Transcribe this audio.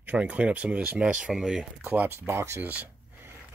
Try and clean up some of this mess from the collapsed boxes.